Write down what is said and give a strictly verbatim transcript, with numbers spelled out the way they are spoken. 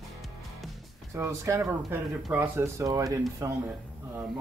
So it's kind of a repetitive process, so I didn't film it. Um,